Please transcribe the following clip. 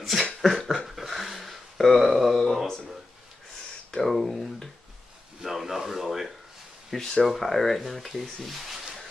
Oh, Wasn't I? Stoned. No, not really. You're so high right now, Casey.